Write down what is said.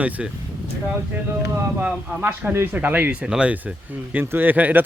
হয়েছে? এটা হচ্ছে মাসখানি হয়েছে, ঢালাই হয়েছে। ঢালাই হয়েছে, কিন্তু এখানে এটা।